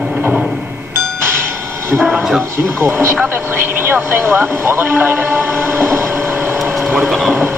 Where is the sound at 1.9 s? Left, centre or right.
Right.